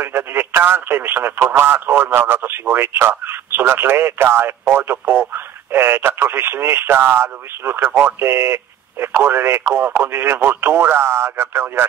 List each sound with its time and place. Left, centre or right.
0.0 s speech: right